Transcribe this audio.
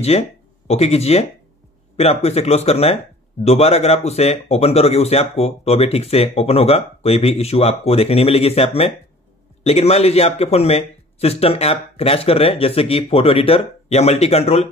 कीजिए, ओके कीजिए, फिर आपको इसे क्लोज करना है। दोबारा अगर आप उसे ओपन करोगे उस ऐप को तो अभी ठीक से ओपन होगा, कोई भी इश्यू आपको देखने नहीं मिलेगी इस ऐप में। लेकिन मान लीजिए आपके फोन में system app crash कर रहे हैं, जैसे कि फोटो एडिटर या मल्टी कंट्रोल।